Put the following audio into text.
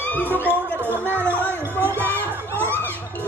พี่สมพงษ์อย่าทำแม่เลยสมพงษ์อย่า